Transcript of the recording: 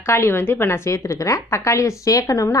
தக்காளி வந்து இப்போ நான் சேர்த்துருக்குறேன். தக்காளியை சேர்க்கணும்னு.